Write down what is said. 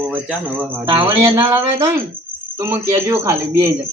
હવે ચા ને હવે હાજુ. તાવણિયા ના લાવે તો ને તો મને કહેજો ખાલી 2000.